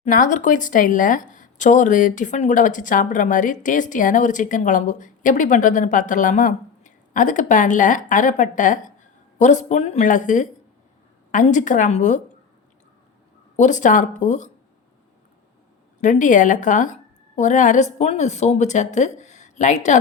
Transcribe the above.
நாகர்கோயில் ஸ்டைலில் சோறு டிஃபன் கூட வச்சு சாப்பிட்ற மாதிரி டேஸ்டியான ஒரு சிக்கன் குழம்பு எப்படி பண்ணுறதுன்னு பார்த்துடலாமா? அதுக்கு பேனில் அரைப்பட்டை, ஒரு ஸ்பூன் மிளகு, 5 கிராம்பு, ஒரு ஸ்டார் பூ, 2 ஏலக்காய், ஒரு அரை ஸ்பூன் சோம்பு சேர்த்து லைட்டாக.